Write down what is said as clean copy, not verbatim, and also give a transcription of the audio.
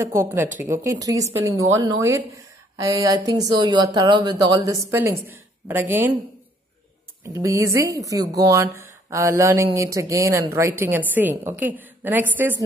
The coconut tree. Okay, tree spelling, you all know it. I think so you are thorough with all the spellings. But again, it will be easy if you go on learning it again and writing and seeing. Okay, the next is